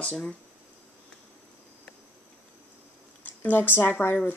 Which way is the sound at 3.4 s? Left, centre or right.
Left.